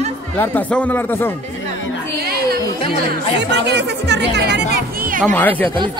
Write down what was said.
¿La hartazón o no la hartazón? Sí. Sí, porque necesito recargar energía. Vamos a ver si ya está listo.